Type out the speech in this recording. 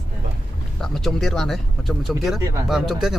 ដាក់មួយជុំទៀតបានទេមួយជុំមួយជុំទៀតបាទមួយជុំទៀត។